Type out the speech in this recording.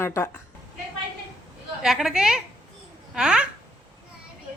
అన్నమాట. ఎక్కడికి? ఆ?